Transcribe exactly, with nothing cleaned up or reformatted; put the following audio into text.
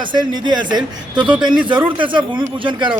असेल, निधी असेल, तर तो त्यांनी जरूर त्याचं भूमिपूजन करावं.